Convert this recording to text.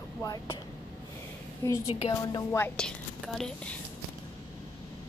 White. Here's the girl in the white. Got it?